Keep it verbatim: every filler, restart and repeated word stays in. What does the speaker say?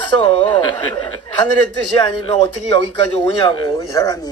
하늘의 뜻이 아니면 어떻게 여기까지 오냐고 이 사람이.